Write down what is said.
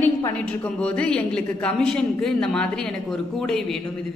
பண்ணிட்டு இருக்கும்போது எங்களுக்கு கமிஷனுக்கு இந்த மாதிரி எனக்கு ஒரு கூடை வேணும், இது.